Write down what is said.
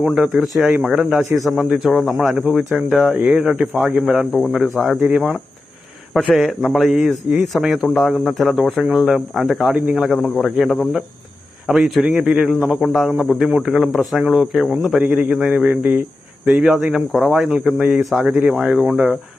അതുകൊണ്ട് തീർച്ചയായും മകരം രാശിയെ സംബന്ധിച്ചോളം നമ്മൾ അനുഭവിച്ചതിന്റെ ഏഴരട്ടി ഭാഗ്യം വരാൻ പോകുന്നൊരു സാഹചര്യമാണ്. പക്ഷേ നമ്മൾ ഈ സമയത്തുണ്ടാകുന്ന ചില ദോഷങ്ങളുടെ അതിന്റെ കാഠിന്യങ്ങളൊക്കെ നമുക്ക് കുറയ്ക്കേണ്ടതുണ്ട്. അപ്പോൾ ഈ ചുരുങ്ങിയ പീരീഡിൽ നമുക്കുണ്ടാകുന്ന ബുദ്ധിമുട്ടുകളും പ്രശ്നങ്ങളും ഒക്കെ ഒന്ന് പരിഹരിക്കുന്നതിന് വേണ്ടി ദൈവാധീനം കുറവായി നിൽക്കുന്ന ഈ സാഹചര്യമായതുകൊണ്ട്